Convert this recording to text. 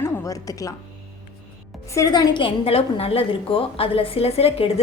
நம்ம வறுத்துக்கலாம். சிறுதானியத்தில் எந்த அளவுக்கு நல்லது இருக்கோ அதில் சில சில கெடுதல்.